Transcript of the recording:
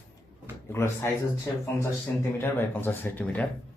এগুলোর সাইজ হচ্ছে 50 centimetre by 50 centimetre.